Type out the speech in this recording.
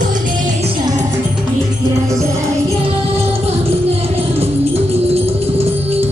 നിത്യ Jaya മംഗളം.